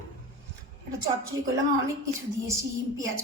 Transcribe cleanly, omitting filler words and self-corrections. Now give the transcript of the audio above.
একটা চচ্চড়ি করলাম অনেক কিছু দিয়ে, শিম, পেঁয়াজ।